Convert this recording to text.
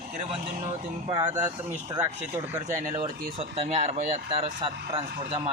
तर बंधूंनो, तुम्ही पाहतात मिस्टर अक्षय तोडकर चॅनलवरती. स्वतः मी अरबाज अत्तार 7 ट्रान्सपोर्टचा.